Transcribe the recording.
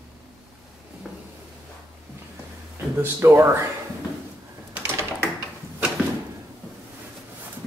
To this door.